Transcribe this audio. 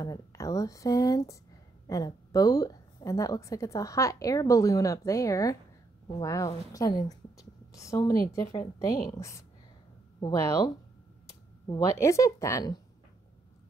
An elephant and a boat, and that looks like it's a hot air balloon up there. Wow, I'm finding so many different things. Well, what is it then?